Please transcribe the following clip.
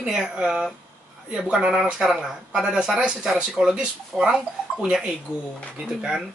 Ya, ya bukan anak-anak sekarang lah. Pada dasarnya secara psikologis orang punya ego gitu kan.